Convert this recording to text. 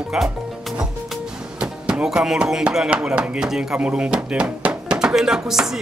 N'okamulungula nga bw'olaba engeri gye nkamulunguddemu. Tugenda.